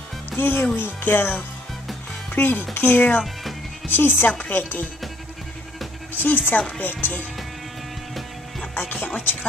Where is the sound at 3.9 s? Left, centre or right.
Left.